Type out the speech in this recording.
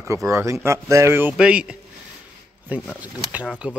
Cover, I think that there will be. I think that's a good car cover.